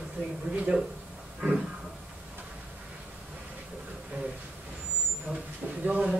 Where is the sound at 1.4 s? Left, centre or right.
Centre.